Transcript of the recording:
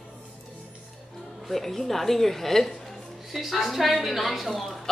Wait, are you nodding your head? She's just trying to be nonchalant.